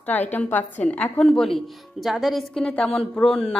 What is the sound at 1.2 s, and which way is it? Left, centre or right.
Speech, centre.